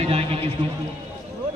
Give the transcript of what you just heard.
जाएंगे किसको?